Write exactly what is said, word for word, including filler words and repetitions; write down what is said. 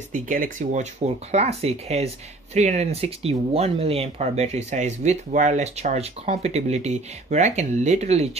The Galaxy Watch four Classic has three hundred sixty-one milliamp hour battery size with wireless charge compatibility, where I can literally